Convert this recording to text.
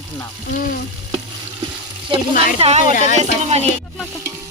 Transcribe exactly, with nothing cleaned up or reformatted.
చెప్పు మమత, వంట చేస్తున్నామని.